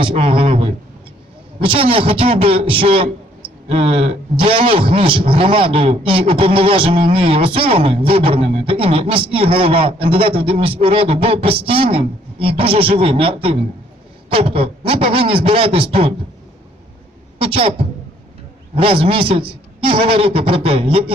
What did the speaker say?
Міського голови. Звичайно, я хотів би, що діалог між громадою і уповноваженими нею особами виборними, та ім'я міський голова, кандидати в міську раду був постійним і дуже живим, і активним. Тобто ми повинні збиратись тут хоча б раз в місяць і говорити про те,